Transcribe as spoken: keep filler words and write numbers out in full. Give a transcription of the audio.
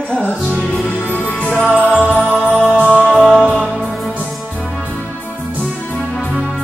かしら。